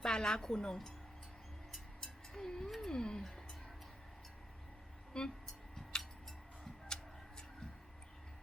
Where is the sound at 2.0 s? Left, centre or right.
Centre.